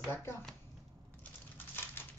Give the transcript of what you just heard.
Zacha.